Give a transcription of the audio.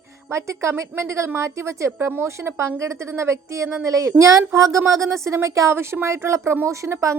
മറ്റ് കമ്മിറ്റ്മെന്റുകൾ മാറ്റിവെച്ച് പ്രമോഷന് പങ്കെടുത്തിരുന്ന വ്യക്തി എന്ന നിലയിൽ ഞാൻ ഭാഗമാകുന്ന സിനിമയ്ക്ക് ആവശ്യമായിട്ടുള്ള പ്രമോഷന്.